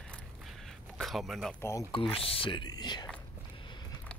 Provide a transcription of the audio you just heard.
Coming up on Goose City.